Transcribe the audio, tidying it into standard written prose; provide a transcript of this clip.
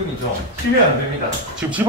이죠. 쉬면 안 됩니다. 지금 집.